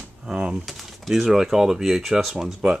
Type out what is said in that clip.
These are like all the VHS ones, but